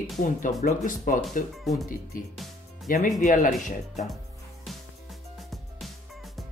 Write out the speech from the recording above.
.blogspot.it. Diamo il via alla ricetta.